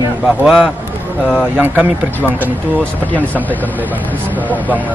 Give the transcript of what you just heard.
Bahwa yang kami perjuangkan itu seperti yang disampaikan oleh Bang Kris, Bang.